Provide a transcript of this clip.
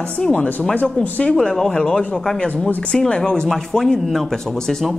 Sim, Anderson, mas eu consigo levar o relógio, tocar minhas músicas sem levar o smartphone? Não, pessoal, vocês não